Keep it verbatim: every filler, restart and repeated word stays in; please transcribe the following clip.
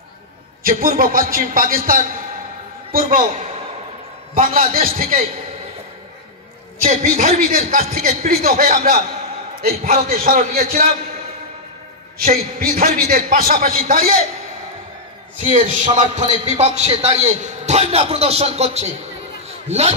যে পূর্ব পশ্চিম পাকিস্তান, পূর্ব বাংলাদেশ থেকে যে বিধর্মীদের কাছ থেকে পীড়িত হয়ে আমরা এই ভারতে শরণ নিয়েছিলাম, সেই বিধর্মীদের পাশাপাশি দাঁড়িয়ে সিএর সমর্থনে বিপক্ষে দাঁড়িয়ে ধর্ণা প্রদর্শন করছে।